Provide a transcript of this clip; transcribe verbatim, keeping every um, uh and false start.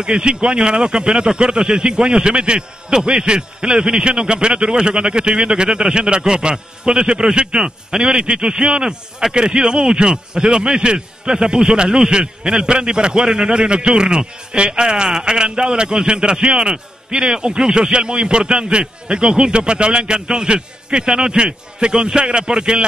Que en cinco años gana dos campeonatos cortos y en cinco años se mete dos veces en la definición de un campeonato uruguayo, cuando aquí estoy viendo que están trayendo la copa. Cuando ese proyecto a nivel institución ha crecido mucho. Hace dos meses Plaza puso las luces en el Prandi para jugar en horario nocturno. Eh, ha agrandado la concentración. Tiene un club social muy importante, el conjunto Pata Blanca entonces, que esta noche se consagra porque en la